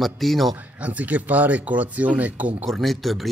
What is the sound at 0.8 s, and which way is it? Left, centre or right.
Speech, centre.